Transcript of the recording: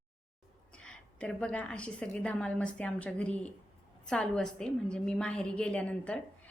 तर बघा, अशी सगळी धमाल मस्ती आमच्या घरी चालू असते, म्हणजे मी माहेरी गेल्यानंतर.